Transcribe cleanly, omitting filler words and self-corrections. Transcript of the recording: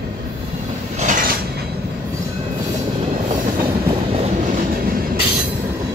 (no speech)